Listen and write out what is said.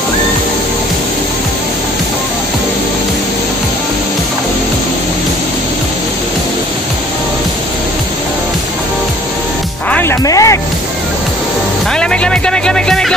Ang lamig! Ang lamig, lamig, lamig, lamig, lamig!